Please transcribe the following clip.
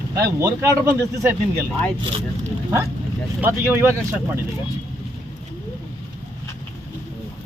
Work order ಬಂದು ಎಷ್ಟು ದಿವಸ ಆಯ್ತು ನಿಮಗೆ ಅಲ್ಲಿ? ಆಯ್ತು. ಹಾಂ, ಮತ್ತೆ ಈಗ ಇವಾಗ ಸ್ಟಾರ್ಟ್ ಮಾಡಿದ್ದು ಈಗ?